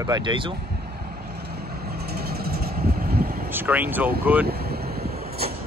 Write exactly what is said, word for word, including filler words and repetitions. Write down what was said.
Turbo diesel. Screen's all good.